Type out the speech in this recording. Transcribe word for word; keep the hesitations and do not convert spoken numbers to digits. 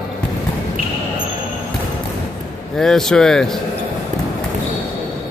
Eso es.